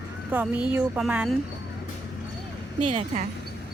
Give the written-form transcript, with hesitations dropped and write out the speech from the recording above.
ก็มีอยู่ประมาณ นี่แหละค่ะ